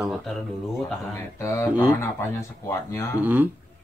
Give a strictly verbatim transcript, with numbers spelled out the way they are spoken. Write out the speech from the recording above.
Meter dulu, Satu tahan. Meter, tahan napasnya sekuatnya. Mm-hmm.